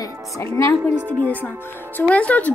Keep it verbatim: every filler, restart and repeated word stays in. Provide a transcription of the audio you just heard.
I did not put this to be this long. So we're gonna start.